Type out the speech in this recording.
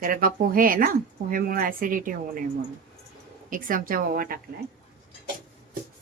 कारण का पोहे आहे ना, पोहेमुळे ॲसिडिटी होऊ नये म्हणून एक चमचा ओवा टाकलाय.